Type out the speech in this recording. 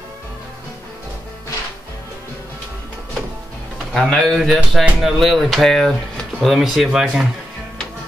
I know this ain't a lily pad, but let me see if I can.